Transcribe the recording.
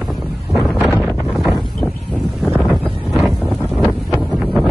(no speech)